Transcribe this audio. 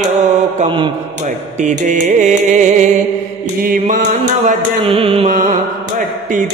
లోకం వట్టిదే, ఈ మానవ జన్మ వట్టిదే.